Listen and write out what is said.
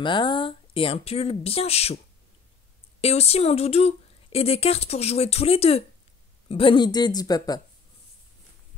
Et un pull bien chaud. Et aussi mon doudou, et des cartes pour jouer tous les deux. Bonne idée, dit papa.